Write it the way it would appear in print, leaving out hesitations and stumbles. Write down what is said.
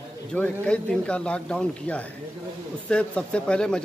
जो 21 दिन का लॉकडाउन किया है, उससे सबसे पहले मैं।